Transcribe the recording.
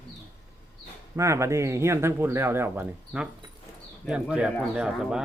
มาบัดนี้เฮียนทั้งพุ่นแล้วแล้วบัดนี้เนาะ เฮียนแก่พุ่นแล้วสบาย